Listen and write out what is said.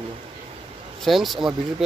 Friends, আমার video.